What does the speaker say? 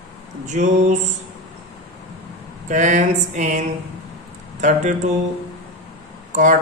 Juice cans in 32 cartons.